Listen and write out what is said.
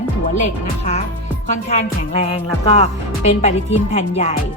หัวเหล็กนะคะ ค่อนข้างแข็งแรงแล้วก็เป็นปฏิทินแผ่นใหญ่